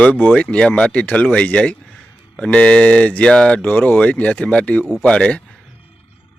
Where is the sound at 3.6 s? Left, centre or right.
Left.